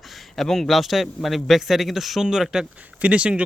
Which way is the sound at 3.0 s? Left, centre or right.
Right.